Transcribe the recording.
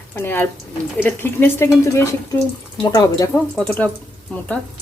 মানে আর এটা থিকনেসটা কিন্তু বেশ একটু মোটা হবে, দেখো কতটা মোটা।